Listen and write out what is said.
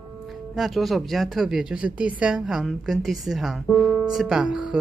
那左手比较特别，就是第三行跟第四行是把和。